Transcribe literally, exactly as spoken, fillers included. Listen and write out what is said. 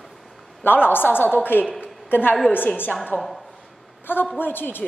老老少少都可以跟他热线相通，他都不会拒绝。